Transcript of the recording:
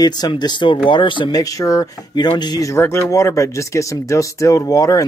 Need some distilled water, so make sure you don't just use regular water, but just get some distilled water. And